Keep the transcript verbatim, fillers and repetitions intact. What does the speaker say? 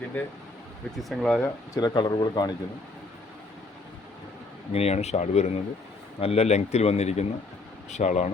ഇതിന്റെ വ്യത്യസ്തങ്ങളായ ചില കളറുകൾ കാണിക്കുന്നു. ഇങ്ങനെയാണ് ഷാൾ വരുന്നത്. നല്ല ലെങ്ത്തിൽ വന്നിരിക്കുന്ന ഷാളാണ്.